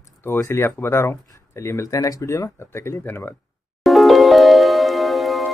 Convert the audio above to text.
तो इसलिए आपको बता रहा हूँ। चलिए मिलते हैं नेक्स्ट वीडियो में, तब तक के लिए धन्यवाद।